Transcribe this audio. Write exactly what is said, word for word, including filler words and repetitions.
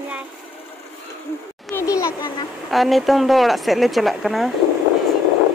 ᱟᱨ ᱱᱤᱛᱚᱝ ᱫᱚ ᱚᱲᱟᱜ ᱥᱮᱫ ᱞᱮ ᱪᱟᱞᱟᱜ ᱠᱟᱱᱟ।